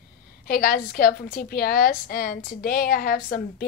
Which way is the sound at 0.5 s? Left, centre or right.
Left.